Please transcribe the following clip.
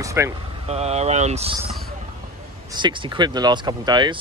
We spent around 60 quid in the last couple of days.